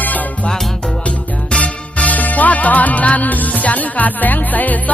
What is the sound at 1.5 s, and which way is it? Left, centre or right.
Music, left.